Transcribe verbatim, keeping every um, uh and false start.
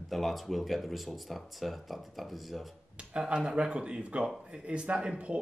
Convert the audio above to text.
The lads will get the results that uh, that, that they deserve. And that record that you've got, is that important?